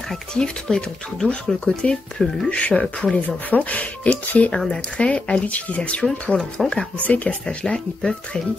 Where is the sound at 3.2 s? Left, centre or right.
Left.